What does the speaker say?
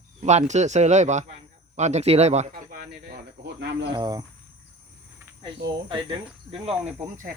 หว่านซื่อๆเลยบ่ หว่านครับ หว่านจังซี่เลยบ่ ครับ หว่านนี่เลย แล้วก็หดน้ำเลย อ๋อ ไอ้ดึงร่องนี่ผมใช้